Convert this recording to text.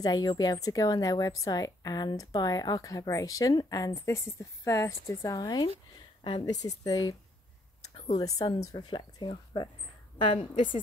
Today you'll be able to go on their website and buy our collaboration, and this is the first design. This is the, all the sun's reflecting off, but this is